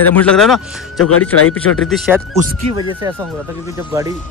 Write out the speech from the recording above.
मुझे लग रहा है ना जब गाड़ी चढ़ाई पे चढ़ रही थी शायद उसकी वजह से ऐसा हो रहा था, क्योंकि जब गाड़ी